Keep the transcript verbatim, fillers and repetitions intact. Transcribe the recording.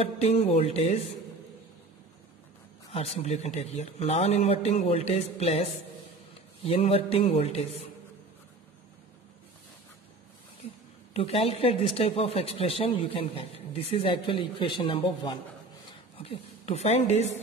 Inverting voltage, or simply you can take here non-inverting voltage plus inverting voltage. Okay. To calculate this type of expression, you can calculate. This is actually equation number one. Okay. To find this,